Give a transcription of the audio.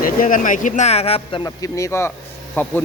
ดี๋ยวเจอกันใหม่คลิปหน้าครับสำหรับคลิปนี้ก็ขอบคุณ